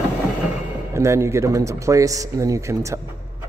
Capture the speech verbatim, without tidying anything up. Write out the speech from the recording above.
And then you get them into place, and then you can t-